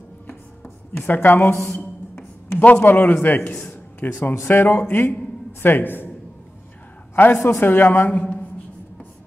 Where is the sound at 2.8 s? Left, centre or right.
Left.